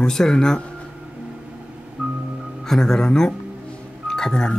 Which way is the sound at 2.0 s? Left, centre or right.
Right.